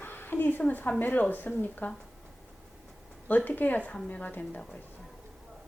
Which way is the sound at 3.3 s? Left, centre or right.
Left.